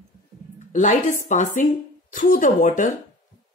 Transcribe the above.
Light is passing through the water.